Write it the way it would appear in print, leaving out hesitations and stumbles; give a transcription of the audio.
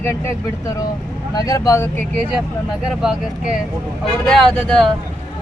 ಗಂಟೆಗೆ ಬಿಡ್ತಾರೋ ನಗರ ಭಾಗಕ್ಕೆ, ಕೆಜಿಎಫ್ನ ನಗರ ಭಾಗಕ್ಕೆ ಅವ್ರದ್ದೇ ಆದ.